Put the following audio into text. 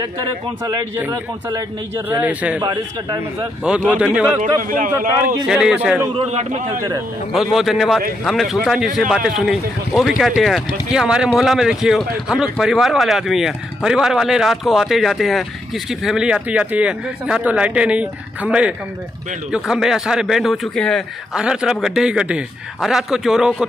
Check करें कौन सा लाइट जल रहा है, कौन सा लाइट नहीं जल रहा है। बारिश का टाइम है सर। बहुत बहुत धन्यवाद। कब कौन सा तार गिर चलिए सर, रोड घाट में खेलते रहते हैं। बहुत बहुत धन्यवाद। हमने सुल्तान जी से बातें सुनी, वो भी कहते हैं कि हमारे मोहल्ला में देखिए हम लोग परिवार वाले आदमी हैं, परिवार वाले रात को आते जाते हैं, किसकी फैमिली आती जाती है। यहाँ तो लाइटें नहीं, खंबे जो खंबे हैं सारे बैंड हो चुके हैं और हर तरफ गड्ढे ही गड्ढे, और रात को चोरों को।